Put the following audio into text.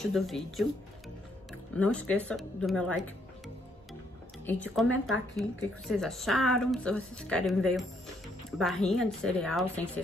Do vídeo. Não esqueça do meu like e de comentar aqui o que vocês acharam, se vocês querem ver barrinha de cereal sem ser.